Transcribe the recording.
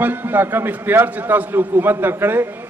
دا کوم اختیار چې تاسو له حکومت درکړی.